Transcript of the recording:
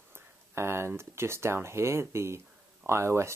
And just down here, the iOS.